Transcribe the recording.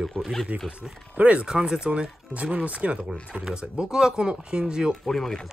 をこう入れていくんですね。とりあえず関節をね、自分の好きなところにつけてください。僕はこのヒンジを折り曲げて。